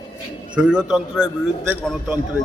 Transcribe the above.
স্বৈরতন্ত্রের বিরুদ্ধে গণতন্ত্রের।